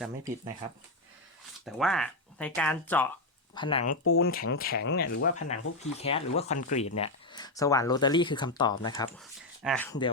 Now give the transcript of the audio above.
จำไม่ผิดนะครับ แต่ว่าในการเจาะผนังปูนแข็งๆเนี่ยหรือว่าผนังพวก precast หรือว่าคอนกรีตเนี่ยสว่านโรตารี่คือคำตอบนะครับ อ่ะเดี๋ยว